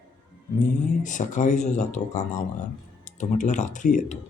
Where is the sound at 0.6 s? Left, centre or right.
Left.